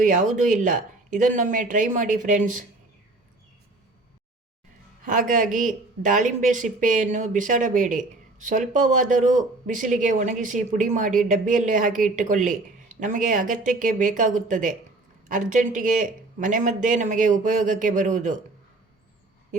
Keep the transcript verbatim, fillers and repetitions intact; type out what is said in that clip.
ಯಾವುದೂ ಇಲ್ಲ. ಇದನ್ನೊಮ್ಮೆ ಟ್ರೈ ಮಾಡಿ ಫ್ರೆಂಡ್ಸ್. ಹಾಗಾಗಿ ದಾಳಿಂಬೆ ಸಿಪ್ಪೆಯನ್ನು ಬಿಸಾಡಬೇಡಿ. ಸ್ವಲ್ಪವಾದರೂ ಬಿಸಿಲಿಗೆ ಒಣಗಿಸಿ ಪುಡಿ ಮಾಡಿ ಡಬ್ಬಿಯಲ್ಲೇ ಹಾಕಿ ಇಟ್ಟುಕೊಳ್ಳಿ. ನಮಗೆ ಅಗತ್ಯಕ್ಕೆ ಬೇಕಾಗುತ್ತದೆ. ಅರ್ಜೆಂಟಿಗೆ ಮನೆಮದ್ದೇ ನಮಗೆ ಉಪಯೋಗಕ್ಕೆ ಬರುವುದು.